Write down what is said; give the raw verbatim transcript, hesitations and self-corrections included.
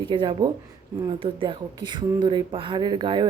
দিকে যাব। তো দেখো কি সুন্দর এই পাহাড়ের গায়েও।